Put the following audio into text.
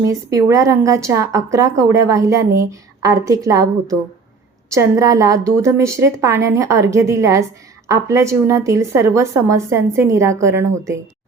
पिवळ्या रंगाच्या 11 कवड्या वाहिल्याने आर्थिक लाभ होतो. चंद्राला दूध मिश्रित पाण्याने अर्घ्य दिल्यास आपल्या जीवनातील सर्व समस्यांचे निराकरण होते.